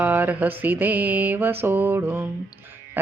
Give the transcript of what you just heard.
अर्हसी देव सोडून.